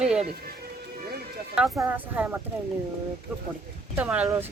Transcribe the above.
ಹೇಳಿ. ಯಾವ ಸಹಾಯ ಮಾಡ್ತಾರೆ ನೀವು ಕೊಡಿ ಮಾಡಲು.